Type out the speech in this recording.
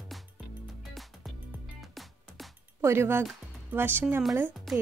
ഒരു വശം നമ്മൾ